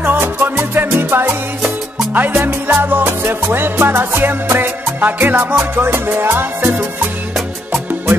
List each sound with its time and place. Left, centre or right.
0.0 s music: right
2.1 s music: right